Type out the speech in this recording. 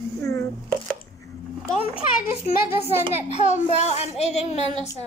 Don't try this medicine at home, bro. I'm eating medicine.